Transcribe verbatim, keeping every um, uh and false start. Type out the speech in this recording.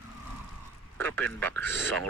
ก็เป็นบักสอง